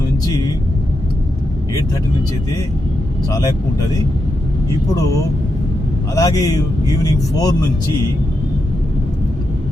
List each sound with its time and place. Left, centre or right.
0.3 s vehicle: centre
3.2 s speech: centre
6.1 s speech: centre